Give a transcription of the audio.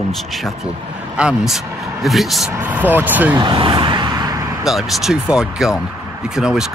Chapel. And if it's far too, well, if it's too far gone, you can always